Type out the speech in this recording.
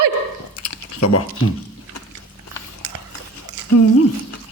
แซ่บบ่